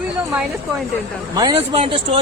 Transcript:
Minus point ఏంటంటే? Minus point story.